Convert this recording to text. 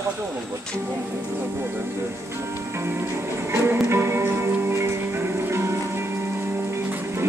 가져오는 거지.